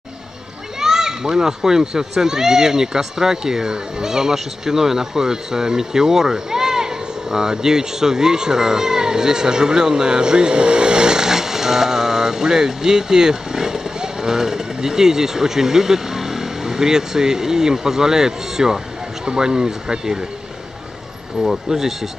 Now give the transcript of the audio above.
Мы находимся в центре деревни Кастраки. За нашей спиной находятся метеоры. 9 часов вечера. Здесь оживленная жизнь. Гуляют дети. Детей здесь очень любят в Греции и им позволяют все, чтобы они не захотели. Вот. Ну, здесь есть